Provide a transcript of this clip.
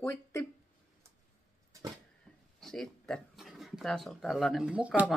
Kuitti. Sitten tässä on tällainen mukava.